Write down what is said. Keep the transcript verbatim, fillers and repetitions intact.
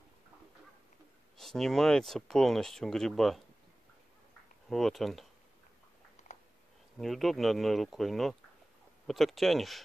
Снимается полностью гриба. Вот он. Неудобно одной рукой, но вот так тянешь.